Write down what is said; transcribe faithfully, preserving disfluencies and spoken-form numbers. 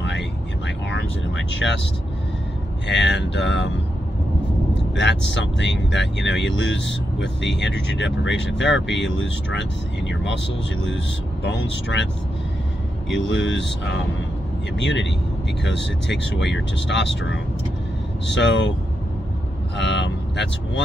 My in my arms and in my chest, and um, that's something that, you know, you lose with the androgen deprivation therapy. You lose strength in your muscles, you lose bone strength, you lose um, immunity because it takes away your testosterone. So um, that's one.